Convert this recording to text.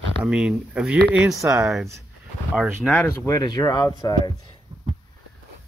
I mean, if your insides are not as wet as your outsides,